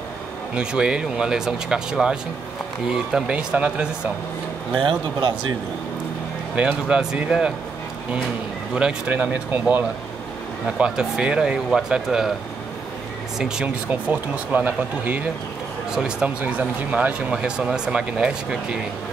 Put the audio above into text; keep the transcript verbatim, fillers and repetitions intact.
No joelho, uma lesão de cartilagem, e também está na transição. Leandro Brasília. Leandro Brasília, um, durante o treinamento com bola na quarta-feira, o atleta sentiu um desconforto muscular na panturrilha. Solicitamos um exame de imagem, uma ressonância magnética que